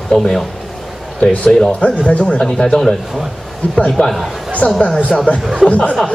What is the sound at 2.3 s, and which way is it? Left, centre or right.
Speech, centre.